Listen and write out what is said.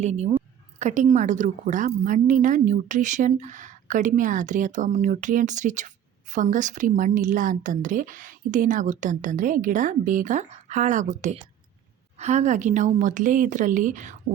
ನೀವು ಕಟಿಂಗ್ ಮಾಡಿದ್ರೂ ಕೂಡ ಮಣ್ಣಿನ ನ್ಯೂಟ್ರಿಷನ್ ಕಡಿಮೆ ಆದರೆ ಅಥವಾ nutrients rich fungus free ಮಣ್ಣಿಲ್ಲ ಅಂತಂದರೆ ಇದೇನಾಗುತ್ತೆ ಅಂತಂದರೆ ಗಿಡ ಬೇಗ ಹಾಳಾಗುತ್ತೆ. ಹಾಗಾಗಿ ನಾವು ಮೊದಲೇ ಇದರಲ್ಲಿ.